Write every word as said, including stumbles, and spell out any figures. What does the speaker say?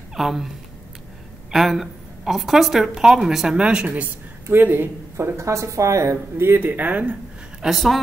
Um, and of course, the problem, as I mentioned, is really for the classifier near the end. As long